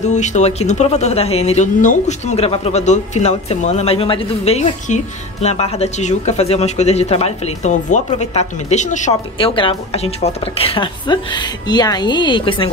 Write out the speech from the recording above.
Estou aqui no provador da Renner. Eu não costumo gravar provador final de semana, mas meu marido veio aqui na Barra da Tijuca fazer umas coisas de trabalho. Falei, então eu vou aproveitar, tu me deixa no shopping, eu gravo, a gente volta pra casa. E aí, com esse negócio